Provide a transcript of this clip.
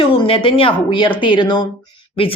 Netanyahu ഉയർത്തിയിരുന്നു.